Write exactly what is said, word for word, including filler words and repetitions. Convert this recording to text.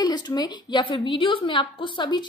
List में या फिर वीडियोस में आपको सभी।